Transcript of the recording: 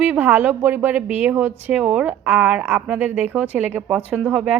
খুবই ভালো পরিবারে বিয়ে হচ্ছে ওর, আর আপনাদের দেখেও ছেলেকে পছন্দ হবে।